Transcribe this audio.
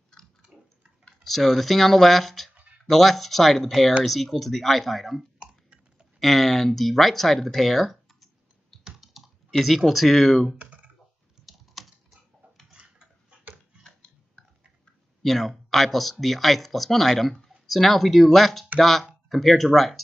So the thing on the left side of the pair is equal to the ith item, and the right side of the pair is equal to, you know, I plus the ith plus one item. So now if we do left dot compared to right,